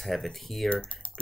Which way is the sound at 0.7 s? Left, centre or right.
Left.